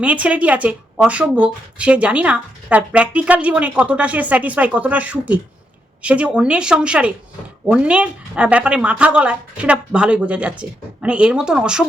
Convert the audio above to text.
মেয়ে ছেলেটি আছে অসভ্য, সে জানি না তার প্র্যাকটিক্যাল জীবনে কতটা সে স্যাটিসফাই, কতটা সুখী। সে যে অন্যের সংসারে অন্যের ব্যাপারে মাথা গলায় সেটা ভালোই বোঝা যাচ্ছে। মানে এর মতন অসভ্য।